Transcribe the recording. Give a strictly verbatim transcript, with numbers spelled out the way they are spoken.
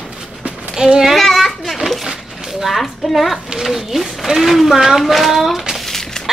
And last but not least, last but not least, Mama.